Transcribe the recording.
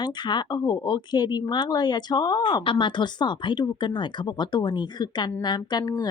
างคะโอ้โหโอเคดีมากเลยอะชอบเอามาทดสอบให้ดูกันหน่อยเขาบอกว่าตัวนี้คือกันน้ำกันเหงื่อ